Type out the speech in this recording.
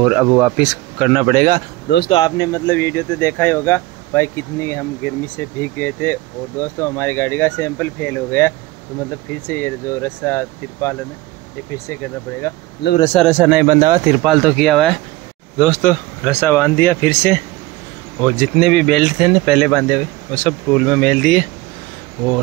और अब वापस करना पड़ेगा। दोस्तों आपने मतलब वीडियो तो देखा ही होगा भाई कितनी हम गर्मी से भीग गए थे। और दोस्तों हमारी गाड़ी का सैंपल फेल हो गया, तो मतलब फिर से ये जो रस्सा तिरपाल है ना ये फिर से करना पड़ेगा। मतलब रस्सा रस्सा नहीं बंधा हुआ, तिरपाल तो किया हुआ है। दोस्तों रस्सा बांध दिया फिर से, और जितने भी बेल्ट थे ना पहले बांधे हुए वो सब टूल में मेल दिए। और।